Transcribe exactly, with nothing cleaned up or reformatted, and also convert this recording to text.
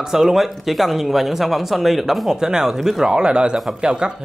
Thật sự luôn ấy, chỉ cần nhìn vào những sản phẩm Sony được đóng hộp thế nào thì biết rõ là đây là sản phẩm cao cấp.